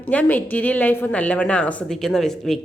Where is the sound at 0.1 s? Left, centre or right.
Centre.